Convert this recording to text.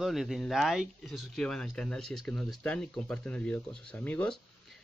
Le den like, se suscriban al canal si es que no lo están y comparten el video con sus amigos.